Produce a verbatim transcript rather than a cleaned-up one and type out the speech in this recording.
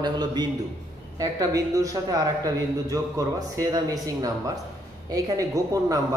মানে হলো বিন্দু, একটা বিন্দুর সাথে আর একটা বিন্দু যোগ করবা। Say the missing number, এইখানে গোপন নাম্বার।